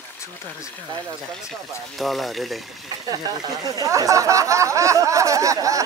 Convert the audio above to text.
तल अरे दाइ।